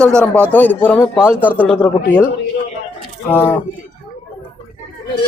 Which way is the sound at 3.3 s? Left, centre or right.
Centre.